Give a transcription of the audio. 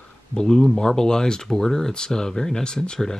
Blue marbleized border. It's a very nice insert,